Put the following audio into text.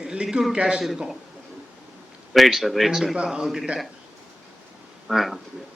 Liquid cash இருக்கும். Right sir, right sir. கண்டிப்பாக அவர்கிட்ட. ஆ.